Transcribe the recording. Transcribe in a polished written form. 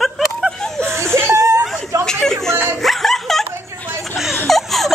You can't use your, don't bend your legs. Don't bend your legs.